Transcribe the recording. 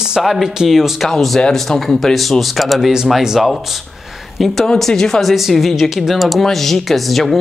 Sabe que os carros zero estão com preços cada vez mais altos, então eu decidi fazer esse vídeo aqui dando algumas dicas de alguns